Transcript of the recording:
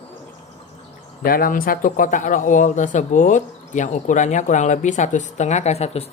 Dalam satu kotak rockwool tersebut yang ukurannya kurang lebih 1,5 x 1,5.